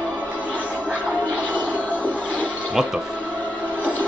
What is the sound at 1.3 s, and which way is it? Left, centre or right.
Music, centre.